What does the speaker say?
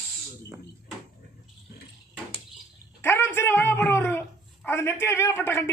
கரம் சிறு வாங்கப்படுவார். அது நெத்தியை வீரப்பட்ட கண்டி.